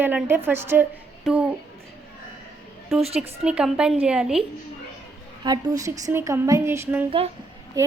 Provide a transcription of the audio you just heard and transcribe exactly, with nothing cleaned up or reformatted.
చేయాలంటే first two two స్టిక్స్ని combine చేయాలి. ఆ టూ స్టిక్స్ని కంబైన్ చేసినాక.